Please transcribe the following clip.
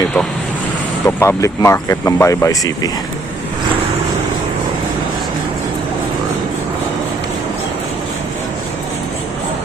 Ito public market ng Baybay City.